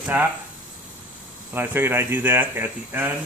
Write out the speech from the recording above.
Top. And I figured I'd do that at the end.